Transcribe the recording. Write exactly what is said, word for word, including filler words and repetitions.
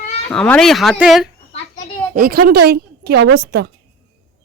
আমার এই হাতের এইখানটাই কি অবস্থা।